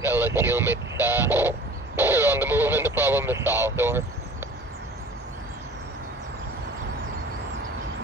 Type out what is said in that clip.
I'll assume it's you're on the move and the problem is solved. Over.